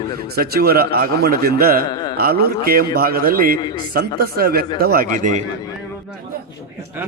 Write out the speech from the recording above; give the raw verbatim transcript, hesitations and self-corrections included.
ಸಚಿವರ ಆಗಮನದಿಂದ ಆಲೂರು ಕೆಎಂ ಭಾಗದಲ್ಲಿ ಸಂತಸ ವ್ಯಕ್ತವಾಗಿದೆ.